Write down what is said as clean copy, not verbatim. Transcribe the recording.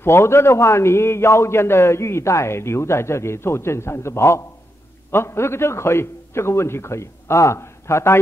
否则的话，你腰间的玉带留在这里做镇山之宝，啊，这个可以，这个问题可以啊。他答应。